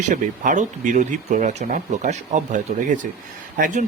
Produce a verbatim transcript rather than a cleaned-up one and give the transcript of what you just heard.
হিসেবে ভারত বিরোধী প্ররোচনা প্রকাশ অব্যাহত রেখেছে। একজন।